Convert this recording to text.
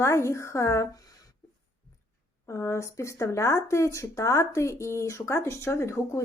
Їх співставляти, читати і шукати, що відгукується.